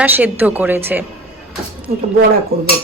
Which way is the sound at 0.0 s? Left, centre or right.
Centre.